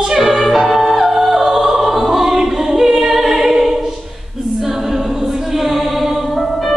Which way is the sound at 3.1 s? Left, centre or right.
Centre.